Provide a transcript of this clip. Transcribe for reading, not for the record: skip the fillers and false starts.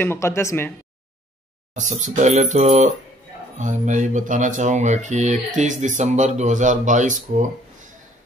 मुक़द्दस में। सबसे पहले तो मैं ये बताना चाहूँगा कि 31 दिसंबर 2022 को।